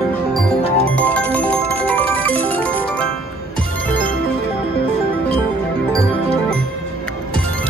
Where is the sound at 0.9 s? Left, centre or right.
Centre.